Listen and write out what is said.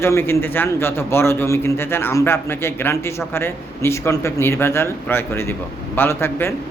জমি কিনতে চান, যত বড় জমি কিনতে চান, আমরা আপনাকে গ্যারান্টি সহকারে নিষ্কণ্টক নির্ভেজাল ক্রয় করে দিব। ভালো থাকবেন।